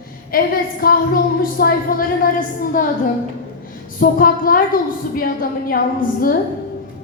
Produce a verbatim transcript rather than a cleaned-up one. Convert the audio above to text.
Evet, kahrolmuş sayfaların arasında adın. Sokaklar dolusu bir adamın yalnızlığı.